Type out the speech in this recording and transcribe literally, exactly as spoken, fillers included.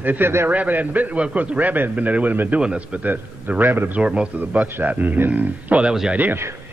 They said that rabbit hadn't been, well, of course, the rabbit hadn't been there, they wouldn't have been doing this, but that the rabbit absorbed most of the buckshot. Mm-hmm. Well, that was the idea.